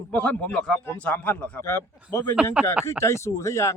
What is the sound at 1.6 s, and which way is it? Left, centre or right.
Speech, left.